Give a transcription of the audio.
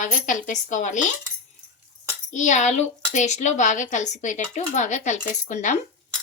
బాగా కలిపేసుకోవాలి. ఈ ఆలు పేస్ట్లో బాగా కలిసిపోయేటట్టు బాగా కలిపేసుకుందాం.